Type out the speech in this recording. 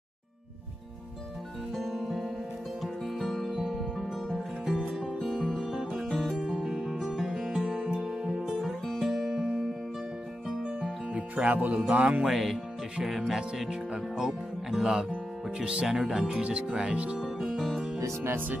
We've traveled a long way to share a message of hope and love, which is centered on Jesus Christ. This message.